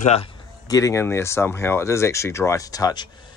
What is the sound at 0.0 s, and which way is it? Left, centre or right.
Speech, centre.